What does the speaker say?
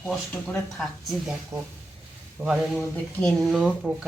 কষ্ট করে থাকছি দেখো, ঘরের মধ্যে কেন্ন পোকা।